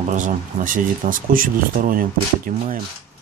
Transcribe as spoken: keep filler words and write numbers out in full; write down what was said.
Образом она сидит на скотче двустороннем, приподнимаем.